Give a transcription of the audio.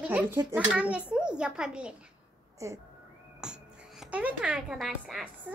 Hareket ve edebilir. Hamlesini yapabilir. Evet. Evet arkadaşlar.